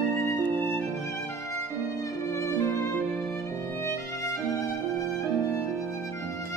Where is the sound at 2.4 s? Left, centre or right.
Left.